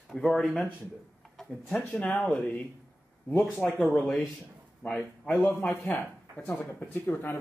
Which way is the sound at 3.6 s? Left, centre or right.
Centre.